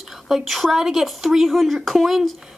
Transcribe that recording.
Like, try to get 300 coins.